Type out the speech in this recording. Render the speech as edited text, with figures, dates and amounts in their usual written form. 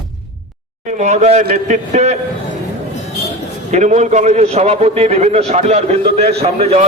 মহোদয়ের নেতৃত্বে তৃণমূল কংগ্রেসের সভাপতি বিভিন্ন সাটলার বৃন্দদের সামনে যাওয়ার।